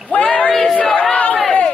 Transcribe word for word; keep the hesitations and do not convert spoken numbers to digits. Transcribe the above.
Where is your outrage?